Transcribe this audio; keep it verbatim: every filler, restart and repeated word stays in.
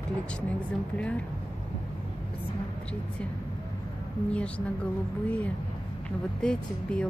Отличный экземпляр. Посмотрите, нежно-голубые. Но вот эти белые.